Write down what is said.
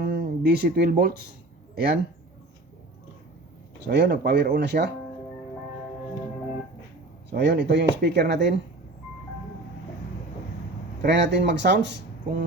DC 12 volts. Ayan. So ayun, nag-power on na siya. So ayun, ito yung speaker natin. Try natin mag-sounds kung